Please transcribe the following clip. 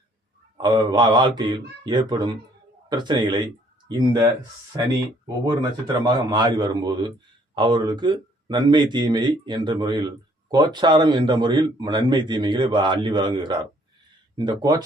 அவர் வாழ்க்கையில் ஏற்படும் பிரச்சனைகளை இந்த சனி ஒவ்வொரு நட்சத்திரமாக மாறி வரும்போது அவர்களுக்கு நன்மை தீமை என்ற முறையில், கோச்சாரம் என்ற முறையில் நன்மை தீமைகளை அள்ளி வழங்குகிறார். இந்த.